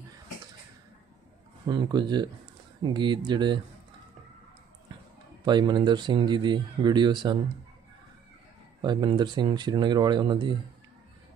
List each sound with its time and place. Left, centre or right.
1.7 s speech: centre
5.4 s speech: centre
8.8 s speech: centre